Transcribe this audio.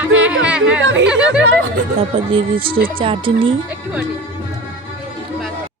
তারপর দিয়ে দিয়েছিল চাটনি।